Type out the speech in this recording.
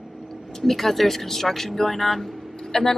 because there's construction going on. And then